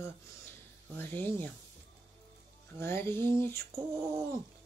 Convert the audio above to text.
Варенье. Вареничко.